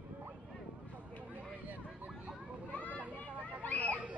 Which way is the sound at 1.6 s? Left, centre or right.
Right.